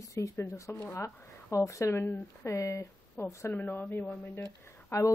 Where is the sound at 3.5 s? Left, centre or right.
Left.